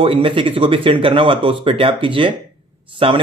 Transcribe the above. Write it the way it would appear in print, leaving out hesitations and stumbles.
इनमें से किसी को भी सेंड करना हुआ तो उस पर टैप कीजिए। सामने।